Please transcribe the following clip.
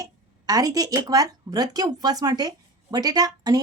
આ રીતે એકવાર વ્રત કે ઉપવાસ માટે બટેટા અને